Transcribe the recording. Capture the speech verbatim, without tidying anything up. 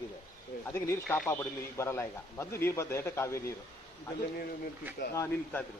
ಇದೆ. ಅದಕ್ಕೆ ನೀರು ಸ್ಟಾಪ್ ಆಗ್ಬಿಡಿಲ್ಲ, ಈಗ ಬರಲ್ಲ. ಈಗ ಮೊದಲು ನೀರು ಬರ್ತದೆ, ಕಾವೇರಿ ನೀರು. ಇದೆಲ್ಲ ನೀರು ನಿಲ್ತಿತ್ತಾ? ಹಾ, ನಿಲ್ತಾ ಇದ್ರು.